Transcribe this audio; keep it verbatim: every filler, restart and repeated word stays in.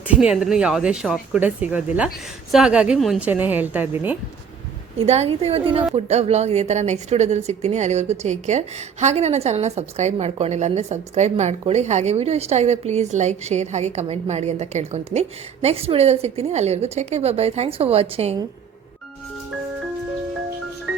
ಅಂದ್ರೂ ಯಾವುದೇ ಶಾಪ್ ಕೂಡ ಸಿಗೋದಿಲ್ಲ. ಸೊ ಹಾಗಾಗಿ ಮುಂಚೆನೇ ಹೇಳ್ತಾ ಇದ್ದೀನಿ. ಇದಾಗಿತ್ತು ಇವತ್ತಿನ ಪುಟ್ಟ ವ್ಲಾಗ್. ಇದೇ ಥರ ನೆಕ್ಸ್ಟ್ ವಿಡಿಯೋದಲ್ಲಿ ಸಿಗ್ತೀನಿ. ಅಲ್ಲಿವರೆಗೂ ಟೇಕ್ ಕೇರ್. ಹಾಗೆ ನನ್ನ ಚಾನಲ್ನ ಸಬ್ಸ್ಕ್ರೈಬ್ ಮಾಡ್ಕೊಂಡಿಲ್ಲ ಅಂದರೆ ಸಬ್ಸ್ಕ್ರೈಬ್ ಮಾಡ್ಕೊಳ್ಳಿ. ಹಾಗೆ ವಿಡಿಯೋ ಇಷ್ಟ ಆಗಿದೆ, please like, share ಹಾಗೆ ಕಮೆಂಟ್ ಮಾಡಿ ಅಂತ ಕೇಳ್ಕೊತೀನಿ. ನೆಕ್ಸ್ಟ್ ವಿಡಿಯೋದಲ್ಲಿ ಸಿಗ್ತೀನಿ. ಅಲ್ಲಿವರೆಗೂ take care, bye, thanks for watching.